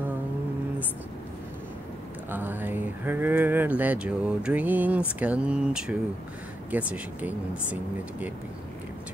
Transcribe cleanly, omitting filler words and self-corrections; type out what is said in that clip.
I heard that your dreams come true. Guess she can sing it.